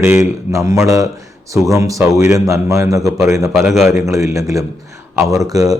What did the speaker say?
ഇടയിൽ നമ്മൾ സുഖം, സൗകര്യം, നന്മ എന്നൊക്കെ പറയുന്ന പല കാര്യങ്ങളും ഇല്ലെങ്കിലും അവർക്ക്.